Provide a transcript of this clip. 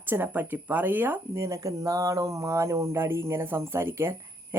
അച്ഛനെ പറ്റി പറയുക, നിനക്ക് നാണവും മാനവും ഉണ്ടാടി ഇങ്ങനെ സംസാരിക്കാൻ?